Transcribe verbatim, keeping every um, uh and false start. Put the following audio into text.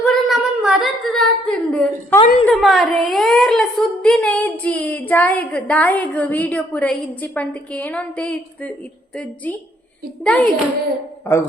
ನಮ್ಮನ್ ಮರತದಾತುಂಡು. ಅಂದು ಮಾರೆ, ಏರ್ಲ ಸುದ್ದಿನೇ ಇಜ್ಜಿ. ಜಾಯಗ್ ದಾಯಗ್ ವಿಡಿಯೋ ಪೂರ ಇಜ್ಜಿ ಪಂತ ಕೇಣೊಂತೆ ಇತ್ತು ಇತ್ತಜ್ಜಿ ದಾಯಗ್. ಅವು.